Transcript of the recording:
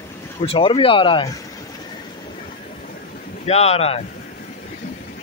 कुछ और भी आ रहा है। क्या आ रहा है?